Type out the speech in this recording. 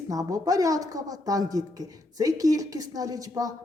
Або порядкова. Так, дітки, це кількісна лічба.